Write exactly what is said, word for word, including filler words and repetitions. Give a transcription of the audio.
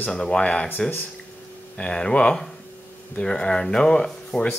On the y-axis, and well, there are no forces.